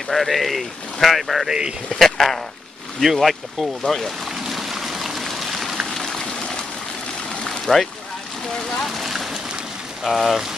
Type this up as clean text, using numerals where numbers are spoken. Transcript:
Birdie! Hi, Birdie! You like the pool, don't you? Right? Garage door locked?